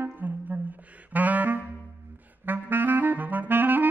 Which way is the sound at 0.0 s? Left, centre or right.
Right.